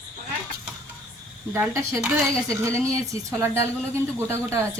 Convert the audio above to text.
ডালটা সেদ্ধ হয়ে গেছে, ঢেলে নিয়েছি। ছোলার ডালগুলো কিন্তু গোটা গোটা আছে।